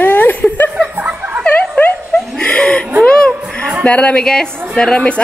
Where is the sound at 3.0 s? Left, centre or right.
Left.